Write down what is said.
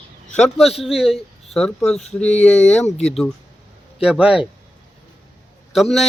સરપંચશ્રીએ એમ કીધું કે ભાઈ, તમને.